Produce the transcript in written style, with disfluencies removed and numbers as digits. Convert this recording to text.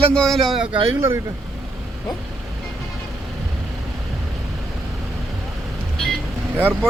എന്താ കാര്യങ്ങൾ അറിയട്ടെ. എയർപോർട്ട്.